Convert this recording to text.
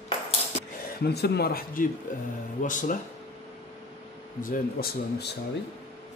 من ثم راح تجيب وصلة، زين، وصلة نفس هذه.